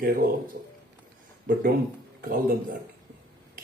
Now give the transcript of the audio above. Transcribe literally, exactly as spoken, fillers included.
Kerala also. But don't call them that.